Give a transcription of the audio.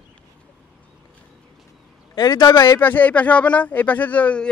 এই হৃদয় ভাই, এই পাশে হবে না, এই পাশে।